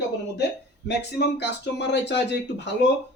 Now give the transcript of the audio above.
কাপড়ের মধ্যে ম্যাক্সিমাম কাস্টমাররাই চায় যে একটু ভালো।